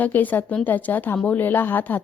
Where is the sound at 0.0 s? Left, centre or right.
Left.